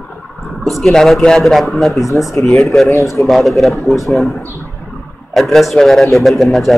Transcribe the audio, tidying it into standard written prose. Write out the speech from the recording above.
उसके अलावा क्या है, अगर आप अपना बिज़नेस क्रिएट कर रहे हैं उसके बाद अगर आपको इसमें एड्रेस वगैरह लेबल करना चाहते